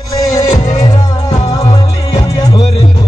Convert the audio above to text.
तेरा नाम लिया और।